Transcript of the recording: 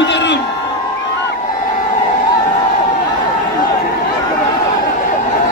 Daram.